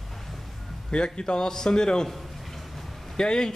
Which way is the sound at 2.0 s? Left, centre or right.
Centre.